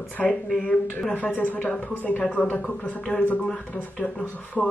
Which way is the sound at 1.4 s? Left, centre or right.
Left.